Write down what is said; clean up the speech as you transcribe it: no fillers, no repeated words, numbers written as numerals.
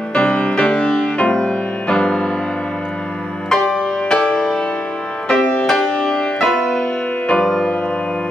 (no speech)